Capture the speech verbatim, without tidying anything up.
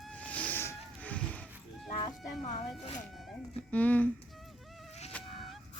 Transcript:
Last time మామయ్య కూడా ఉన్నాడే. ఉమ్.